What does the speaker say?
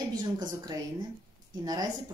Я біженка з України і наразі.